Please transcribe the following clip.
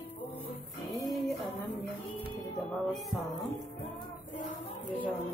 И она мне передавала сало. Лежала.